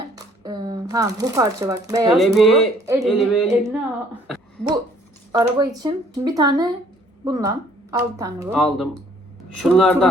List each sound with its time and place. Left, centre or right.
0.2 s a woman's voice: centre